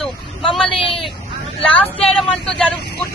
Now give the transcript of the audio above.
మమ్మల్ని లాస్ చేయడం అంటూ జరుగుతుంది.